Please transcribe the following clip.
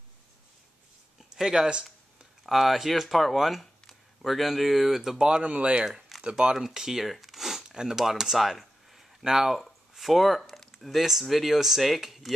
Hey guys, here's part one. We're going to do the bottom layer, the bottom tier, and the bottom side. Now, for this video's sake,